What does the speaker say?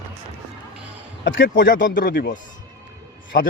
আজকের প্রজাতন্ত্র দিবস।